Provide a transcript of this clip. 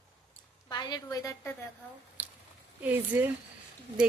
বাইরের ওয়েদারটা দেখাও। এই যে।